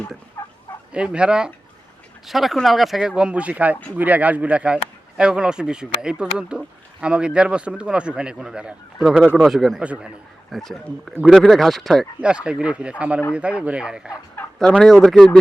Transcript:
এই ভেড়া সারাক্ষণ আলগা থাকে, গম ভুসি খায়, গুড়িয়া ঘাস গুড়া খায়, এখন কোনো অসুখ বিসুখ নাই। এই পর্যন্ত আমাকে 1.5 বছরের মধ্যে কোনো অসুখ হয়নি কোনো ভেড়ার। কোনো ভেড়ার কোনো অসুখ নেই? অসুখ হয়নি। আচ্ছা, ঘুরে ফিরে ঘাস খায়? ঘাস খায়, ঘুরে ফিরে খামারের মধ্যে থাকে, ঘুরে ঘাড়ে খায়। তার মানে ওদেরকে।